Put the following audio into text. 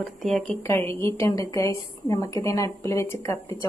വൃത്തിയാക്കി കഴുകിയിട്ടുണ്ട് ഗൈസ്. നമുക്കിതിനെ അടുപ്പിൽ വെച്ച് കത്തിച്ച്.